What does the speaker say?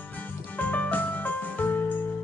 (no speech)